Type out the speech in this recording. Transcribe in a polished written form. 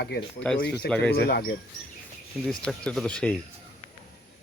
আগের টাইলস লাগাইছে। আগের। কিন্তু স্ট্রাকচারটা তো সেই।